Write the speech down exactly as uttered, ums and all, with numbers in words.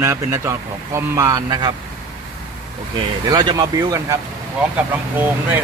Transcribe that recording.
นะเป็นหน้าจอของ Command นะครับ โอเค เดี๋ยวเราจะมาบิ้วกันครับ พร้อมกับลำโพงด้วย.